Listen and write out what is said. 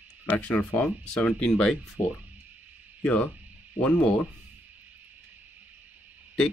Fractional form 17 by 4. Here one more, take